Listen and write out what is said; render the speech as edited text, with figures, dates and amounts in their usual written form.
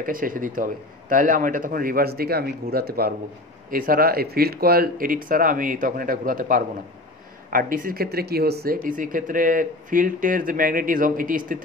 শেষে দিতে হবে, তাহলে আমার এটা তখন রিভার্স দিকে আমি ঘোরাতে পারবো। এছাড়া এই field coil edit ছাড়া আমি তখন এটা ঘোরাতে পারবো না। আর ডিসির ক্ষেত্রে কি হচ্ছে, ডিসির ক্ষেত্রে ফিল্ডের যে ম্যাগনেটিজম এটি স্থির।